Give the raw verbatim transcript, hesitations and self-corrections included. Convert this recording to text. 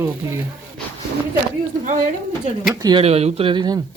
નથી હેડે, ઉતરે છે ને.